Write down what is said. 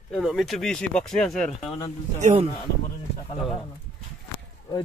Yun, oh, Mitsubishi box niyan, sir. Nandun sa Yun. Ano mo rin sa Kalaka, ano?